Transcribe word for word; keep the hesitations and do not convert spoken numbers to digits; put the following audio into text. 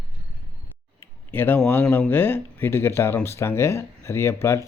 இடம் வாங்கினவங்க வீடு கட்ட ஆரம்பிச்சிட்டாங்க. நிறைய பிளாட்.